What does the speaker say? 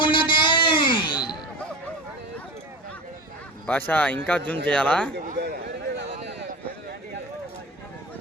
ఉన్నది. భాష ఇంకా జూమ్ చేయాలా?